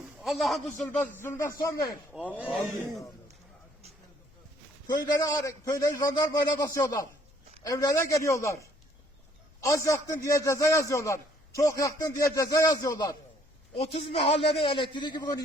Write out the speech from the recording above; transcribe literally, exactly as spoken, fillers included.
Allah'ım bu zulme, zulme son ver. Amin. Köyleri, köyleri jandarmayla basıyorlar. Evlere geliyorlar. Az yaktın diye ceza yazıyorlar. Çok yaktın diye ceza yazıyorlar. otuz mahallenin elektriği bugün.